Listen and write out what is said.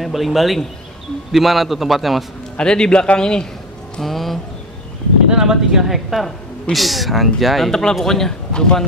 Baling-baling. Di mana tuh tempatnya, Mas? Ada di belakang ini. Kita nambah 3 hektar. Wis, anjay. Mantep lah pokoknya. Dufan.